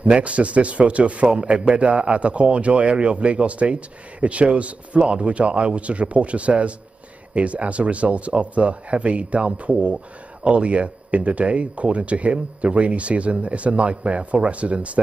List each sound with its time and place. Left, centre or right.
0.0 s speech: right